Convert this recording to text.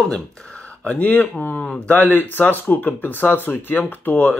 Они дали царскую компенсацию тем, кто